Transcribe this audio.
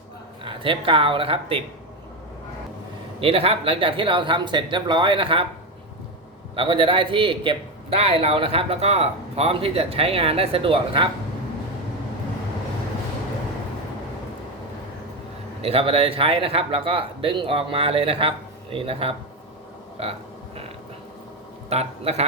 เทปกาวนะครับติด นี่นะครับ หลังจากที่เราทำเสร็จเรียบร้อยนะครับ เราก็จะได้ที่เก็บได้เรานะครับ แล้วก็พร้อมที่จะใช้งานได้สะดวกนะครับ นี่ครับเวลาใช้นะครับ เราก็ดึงออกมาเลยนะครับ นี่นะครับ ก็ ตัดนะครับ